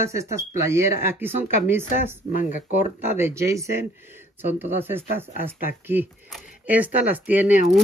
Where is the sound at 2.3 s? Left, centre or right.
Left.